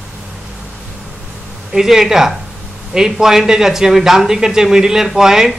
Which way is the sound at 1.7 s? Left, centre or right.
Centre.